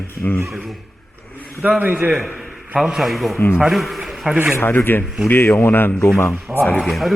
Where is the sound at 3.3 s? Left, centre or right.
Left.